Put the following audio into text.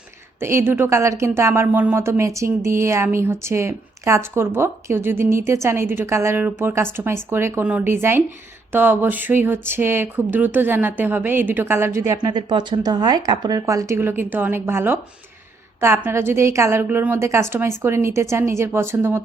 তো এই দুটো কালার কিন্তু আমার মন মতো ম্যাচিং দিয়ে আমি হচ্ছে কাজ করব। কেউ যদি নিতে চান এই দুটো কালারের উপর কাস্টমাইজ করে কোনো ডিজাইন, তো অবশ্যই হচ্ছে খুব দ্রুত জানাতে হবে। এই দুটো কালার যদি আপনাদের পছন্দ হয়, কাপড়ের কোয়ালিটিগুলো কিন্তু অনেক ভালো। তো আপনারা যদি এই কালারগুলোর মধ্যে কাস্টমাইজ করে নিতে চান নিজের পছন্দ মতো।